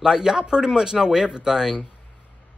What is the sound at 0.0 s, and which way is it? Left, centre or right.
Speech, centre.